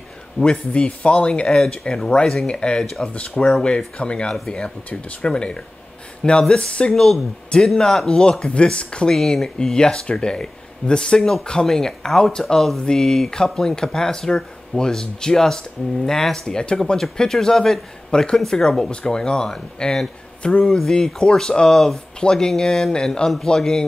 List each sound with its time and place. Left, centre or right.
0.4 s speech: left
1.6 s speech: centre
2.4 s speech: centre
2.8 s speech: centre
3.1 s speech: left
6.6 s speech: left
6.9 s speech: centre
9.1 s speech: centre